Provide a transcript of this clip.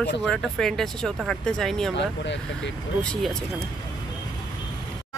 শুভর একটা ফ্রেন্ড এসেছে, সেও তো হাঁটতে যাইনি, আমরা বসেই আছি এখানে।